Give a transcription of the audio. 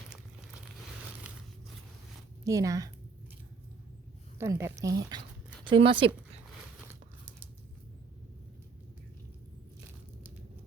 นี่นะ ต้นแบบนี้ ซื้อมา10